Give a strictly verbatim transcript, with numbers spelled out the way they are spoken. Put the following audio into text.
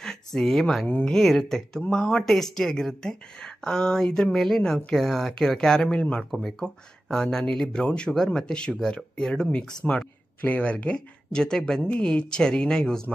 Same ಹಂಗೆ ಇರುತ್ತೆ, ತುಂಬ ಟೇಸ್ಟಿಯಾಗಿರುತ್ತೆ. ಇದ್ರ ಮೇಲೆ ನಾವು ಕ್ಯಾರಮೆಲ್ ಮಾಡ್ಕೊಬೇಕು. ನಾನಿಲ್ಲಿ ಬ್ರೌನ್ ಶುಗರ್ ಮತ್ತು ಶುಗರ್ ಎರಡು ಮಿಕ್ಸ್ ಮಾಡಿ ಫ್ಲೇವರ್ಗೆ ಜೊತೆಗೆ ಬಂದು ಈ ಚೆರಿನ ಯೂಸ್.